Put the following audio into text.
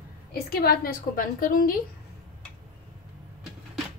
इसके बाद मैं इसको बंद करूँगी।